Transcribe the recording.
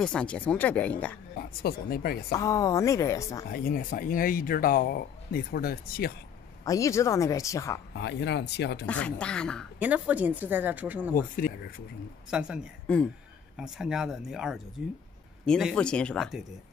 算起，从这边应该。啊，厕所那边也算。哦，那边也算。啊，应该算，应该一直到那头的7号。啊，一直到那边7号。啊，一直到7号整个。那很大呢。您的父亲是在这出生的吗？我父亲在这出生的，33年。然后参加的那个29军。您的父亲是吧？对对。